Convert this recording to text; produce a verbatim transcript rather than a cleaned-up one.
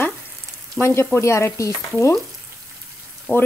மஞ்சள் பொடி அரை டீஸ்பூன், ஒரு